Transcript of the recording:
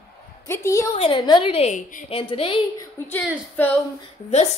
Video and another day. And today we just filmed the